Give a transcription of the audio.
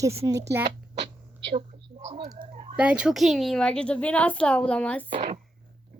Kesinlikle. Çok kesin. Ben çok eminim arkadaşlar. Beni asla bulamaz.